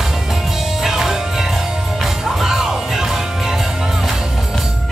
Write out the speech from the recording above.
Come on.